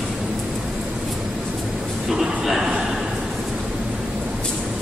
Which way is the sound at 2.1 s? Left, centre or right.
Centre.